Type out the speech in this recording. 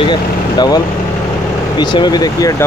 ठीक है, डबल। पीछे में भी देखिए।